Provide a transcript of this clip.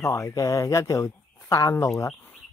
台嘅一條山路啦。